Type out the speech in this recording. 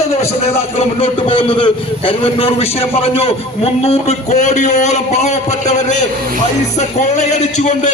ഇടതുപക്ഷ നേതാക്കൾ മുന്നോട്ട് പോകുന്നത്. കരുവന്നൂർ വിഷയം പറഞ്ഞു. 300 കോടിയോളം പാവപ്പെട്ടവരെ പൈസ കൊള്ളയടിച്ചുകൊണ്ട്.